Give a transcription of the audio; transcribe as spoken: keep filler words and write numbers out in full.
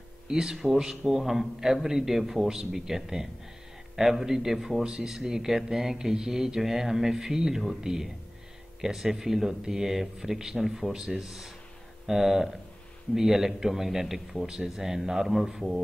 इस फोर्स को हम एवरीडे फोर्स भी कहते हैं। एवरीडे फोर्स इसलिए कहते हैं कि ये जो है हमें फील होती है। कैसे फील होती है? फ्रिक्शनल फोर्सेस भी इलेक्ट्रोमैग्नेटिक फोर्सेस हैं, नॉर्मल फोर्स।